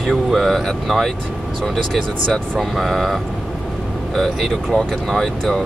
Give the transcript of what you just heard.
View at night. So in this case it's set from 8 o'clock at night till